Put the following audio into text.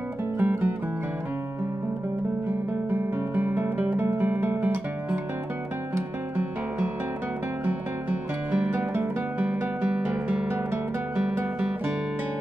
(no speech)